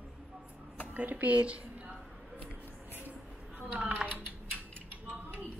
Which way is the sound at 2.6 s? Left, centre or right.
Left.